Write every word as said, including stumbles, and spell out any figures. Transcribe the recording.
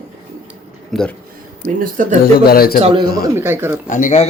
धर. मी नुसतं धरते बघ, नुसतं धरायचं फक्त, चालू आहे का बघा, मी काय करत नाही. आणि काय?